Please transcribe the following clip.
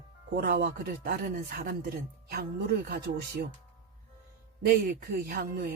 고라와 그를 따르는 사람들은 향로를 가져오시오. 내일 그 향로에